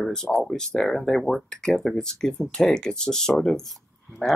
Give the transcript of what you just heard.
Is always there, and they work together. It's give and take. It's a sort of